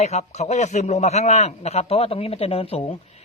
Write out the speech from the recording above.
ครับเขาก็จะซึมลงมาข้างล่างนะครับ เพราะว่าตรงนี้มันจะเนินสูง